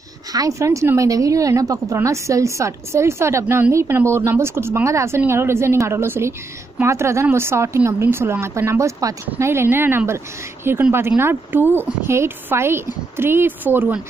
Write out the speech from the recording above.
Hi friends, நம்ம இந்த வீடியோவில் என்ன பார்க்க போகிறோம்னா செல் சார்ட். செல் சார்ட் அப்படின்னா வந்து இப்போ நம்ம ஒரு நம்பர்ஸ் கொடுத்துருப்பாங்க, அதை அசெண்டிங் ஆர்டரோ டிசைனிங் ஆர்டரோ சொல்லி மாத்திரை தான் நம்ம சார்ட்டிங் அப்படின்னு சொல்லுவாங்க. இப்போ நம்பர்ஸ் பார்த்தீங்கன்னா இதில் என்னென்ன நம்பர் இருக்குன்னு பார்த்தீங்கன்னா 2 8 5 3 4 1.